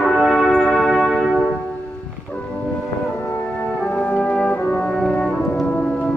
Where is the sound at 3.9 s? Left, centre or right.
Centre.